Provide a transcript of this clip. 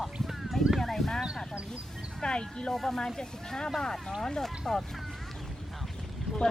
ไม่มีอะไรมากค่ะ ตอนนี้ไก่กิโลประมาณ 75 บาทเนาะต่อ